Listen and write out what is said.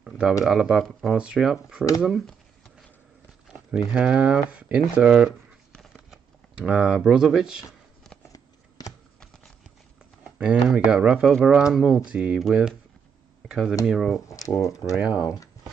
David Alaba, Austria, Prism. We have Inter, Brozovic. And we got Rafael Varane multi with Casemiro for Real.